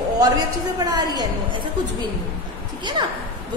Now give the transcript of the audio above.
और भी अच्छे से पढ़ा रही है, नो, ऐसा कुछ भी नहीं होता, ठीक है ना। वो।